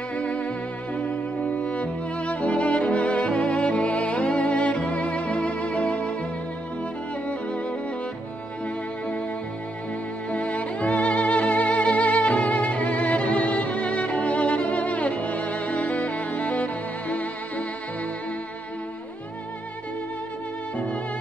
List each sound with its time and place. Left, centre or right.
0.1 s music: left
10.3 s music: left
20.7 s music: left